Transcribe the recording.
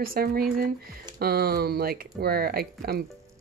For some reason, like where I'm